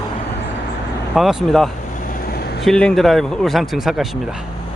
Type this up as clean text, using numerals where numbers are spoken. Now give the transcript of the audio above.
반갑습니다. 힐링 드라이브 울산 정사가십니다.